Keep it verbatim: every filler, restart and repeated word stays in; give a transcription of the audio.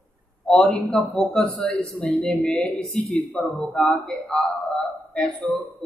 और इनका फोकस इस महीने में इसी चीज़ पर होगा कि पैसों।